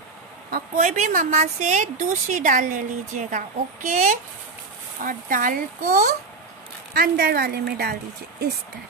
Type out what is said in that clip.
और कोई भी मम्मा से दूसरी दाल ले लीजिएगा, ओके। और दाल को अंदर वाले में डाल दीजिए इस तरह।